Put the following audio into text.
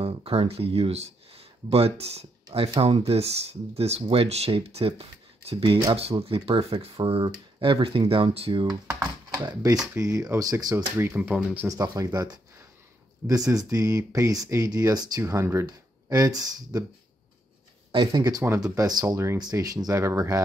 currently use. But I found this wedge-shaped tip to be absolutely perfect for everything down to basically 0603 components and stuff like that. This is the Pace ADS200. I think it's one of the best soldering stations I've ever had.